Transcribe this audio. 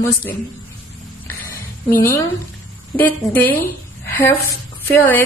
Muslim, meaning that they have violated.